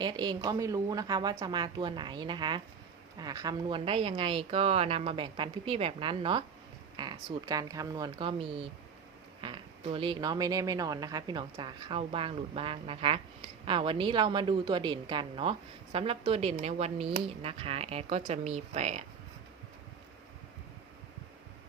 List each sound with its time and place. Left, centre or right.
0.0 s speech: centre